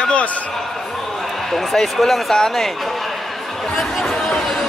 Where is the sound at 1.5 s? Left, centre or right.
Centre.